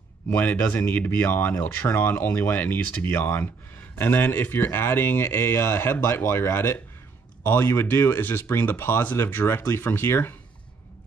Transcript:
when it doesn't need to be on. It'll turn on only when it needs to be on. And then if you're adding a headlight while you're at it, all you would do is just bring the positive directly from here.